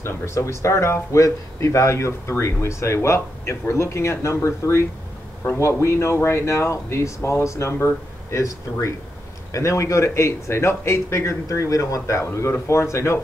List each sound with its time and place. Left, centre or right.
0.0 s speech: left